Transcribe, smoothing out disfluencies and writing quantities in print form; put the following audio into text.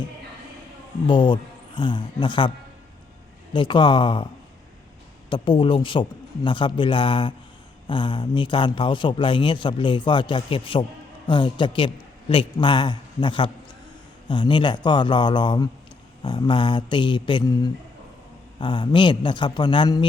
โบสถ์ นะครับ แล้วก็ ตะปูลงศพนะครับ เวลา มีการเผาศพอะไรเงี้ยสับเลยก็จะเก็บศพ จะเก็บเหล็กมานะครับ นี่แหละก็หล่อหลอม มาตีเป็น มีดนะครับ เพราะนั้น